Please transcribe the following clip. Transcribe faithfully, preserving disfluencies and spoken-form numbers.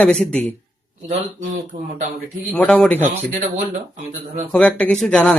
বেশির দিকে? জল উম, মোটামুটি ঠিকই। মোটামুটি খাচ্ছি। আমাকে যেটা বললো, আমি তো ধরো খুব একটা কিছু জানা নেই।